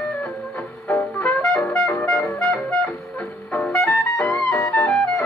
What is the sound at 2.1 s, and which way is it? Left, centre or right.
Music, left.